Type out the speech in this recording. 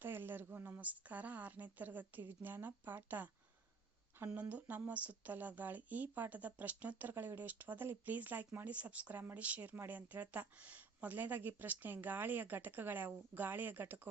ಎಲ್ಲರಿಗೂ ನಮಸ್ಕಾರ. 6ನೇ ತರಗತಿ ವಿಜ್ಞಾನ ಪಾಠ 11, ನಮ್ಮ ಸುತ್ತಲ ಗಾಳಿ. ಈ ಪಾಠದ ಪ್ರಶ್ನೋತ್ತರಗಳ ವಿಡಿಯೋ ಇಷ್ಟವಾದಲ್ಲಿ ಪ್ಲೀಸ್ ಲೈಕ್ ಮಾಡಿ, ಸಬ್ಸ್ಕ್ರೈಬ್ ಮಾಡಿ, ಶೇರ್ ಮಾಡಿ ಅಂತ ಹೇಳ್ತಾ, ಮೊದಲನೇದಾಗಿ ಪ್ರಶ್ನೆ, ಗಾಳಿಯ ಘಟಕಗಳ್ಯಾವು? ಗಾಳಿಯ ಘಟಕ.